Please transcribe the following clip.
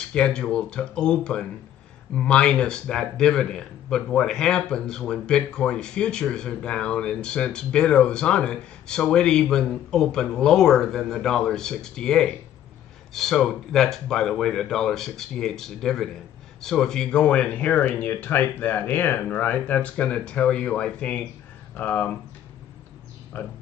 Scheduled to open minus that dividend. But what happens when Bitcoin futures are down, and since BITO's on it, so it even opened lower than the $1.68. So that's, by the way, the $1.68 is the dividend. So if you go in here and you type that in, right, that's going to tell you, I think, a